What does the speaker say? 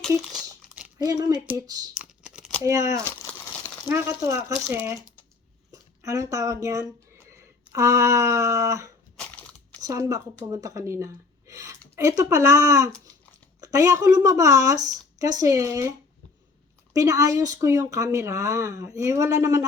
Peach. Ayan o, may peach. Kaya, nakakatuwa kasi, anong tawag yan? Saan ba ako pumunta kanina? Ito pala. Kaya ako lumabas kasi pinaayos ko yung camera. Eh, wala naman.